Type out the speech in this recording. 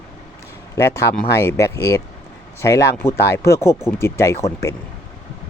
และทำให้แบล็กเฮด ใช้ร่างผู้ตายเพื่อควบคุมจิตใจคนเป็น